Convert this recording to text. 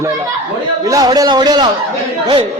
ಇಲ್ಲ, ಹೊಡೆಯಲ್ಲ, ಹೊಡೆಯಲ್ಲ. ಏಯ್.